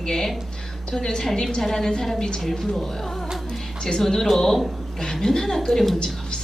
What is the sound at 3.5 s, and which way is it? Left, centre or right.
Music, left.